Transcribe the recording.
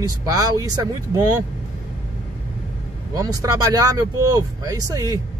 Municipal, e isso é muito bom. Vamos trabalhar, meu povo, é isso aí.